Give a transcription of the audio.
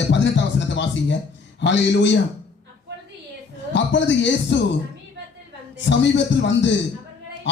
18ஆம் வசனத்தை வாசிங்க. ஹல்லேலூயா. அப்பொழுது இயேசு சமீபத்தில் வந்து.